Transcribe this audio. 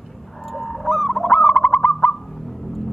(no speech)